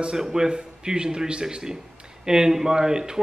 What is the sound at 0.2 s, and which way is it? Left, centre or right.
A man's voice, centre.